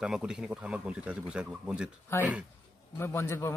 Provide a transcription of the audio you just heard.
আমাক গোটেইখিনি কথা আমাক বঞ্জিতে আজি বুজাই ক'ব। বঞ্জিত। হয়, মই বঞ্জিত বৰ্মন।